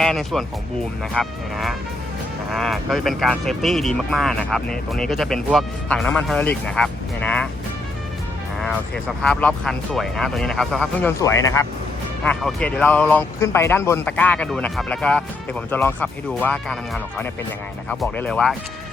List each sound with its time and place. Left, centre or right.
0.0 s speech: centre
8.6 s speech: centre
12.2 s speech: centre